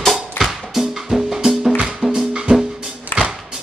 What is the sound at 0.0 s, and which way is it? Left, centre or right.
Music, centre.